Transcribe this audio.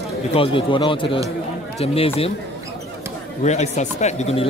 Because we're going on to the gymnasium where I suspect there can be